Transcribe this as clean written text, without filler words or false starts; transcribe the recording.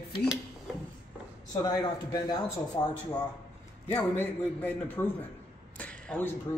Feet. So now you don't have to bend down so far to, yeah, we made an improvement. Always improve.